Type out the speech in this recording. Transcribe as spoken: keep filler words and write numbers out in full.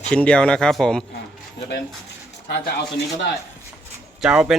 ชิ้นเดียวนะครับผม อ่าจะเป็นถ้าจะเอาตัวนี้ก็ได้ จะเอาเป็น